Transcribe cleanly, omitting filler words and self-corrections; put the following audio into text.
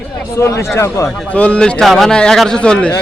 40 টাকা। 40 টাকা, মানে 1140।